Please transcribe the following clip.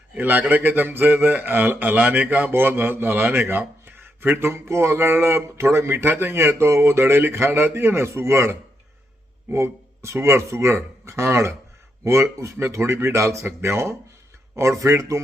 ये लाकड़े के चमचे से हलाने का, बहुत हलाने का। फिर तुमको अगर थोड़ा मीठा चाहिए तो वो दड़ेली खांड आती है ना, सुगड़, वो सुगड़ सुगड़ खांड, वो उसमें थोड़ी भी डाल सकते हो। और फिर तुम।